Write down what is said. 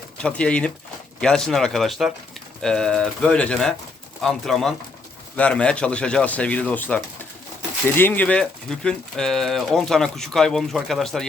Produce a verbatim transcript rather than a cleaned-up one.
Çatıya inip gelsinler arkadaşlar. Ee, böylece ne antrenman vermeye çalışacağız sevgili dostlar. Dediğim gibi Hüp'ün e, on tane kuşu kaybolmuş arkadaşlar.